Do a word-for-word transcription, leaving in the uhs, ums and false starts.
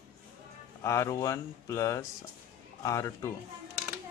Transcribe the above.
R one plus R two.